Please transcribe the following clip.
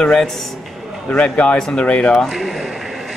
The red guys on the radar.